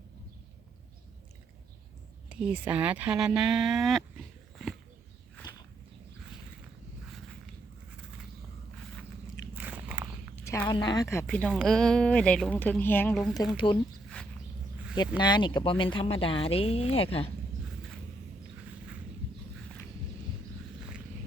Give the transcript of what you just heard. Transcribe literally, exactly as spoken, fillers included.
ที่สาธารณะ ชาวนาค่ะ พี่น้องเอ้ยได้ลงถึงแห้งลงถึงทุน เฮ็ดนานี่ก็บ่แม่นธรรมดาเด้ค่ะ